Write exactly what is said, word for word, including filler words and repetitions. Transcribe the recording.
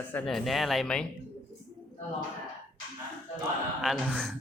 เสนอแนะอะไรไหม อัน